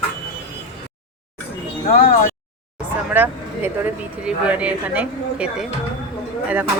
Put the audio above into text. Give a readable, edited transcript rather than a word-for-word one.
আমরা ভেতরে B3 biryani এখানে খেতে। দেখো।